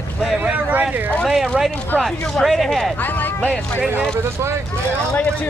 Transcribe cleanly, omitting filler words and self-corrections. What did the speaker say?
Leia right in front. Leia right in front. Straight ahead. Leia straight ahead. Over this way. And Leia to